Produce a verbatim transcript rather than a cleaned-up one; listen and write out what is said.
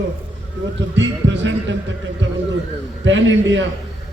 ಇವತ್ತು the present ಅಂತಕ್ಕಂಥ ಒಂದು ಪ್ಯಾನ್ ಇಂಡಿಯಾ.